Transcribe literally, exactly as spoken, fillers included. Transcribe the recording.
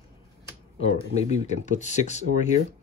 Or maybe we can put six over here.